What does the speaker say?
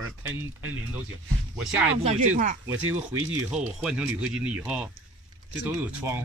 喷喷淋都行。我下一步我这回去以后，我换成铝合金的以后，这都有窗户。